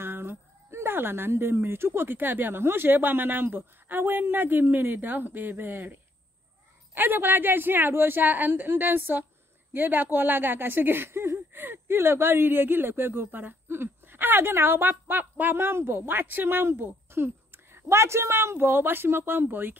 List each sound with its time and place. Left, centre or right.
0.0 s a woman's voice: right